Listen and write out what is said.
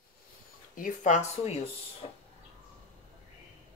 E faço isso.